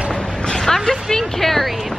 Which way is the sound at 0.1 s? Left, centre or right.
Centre.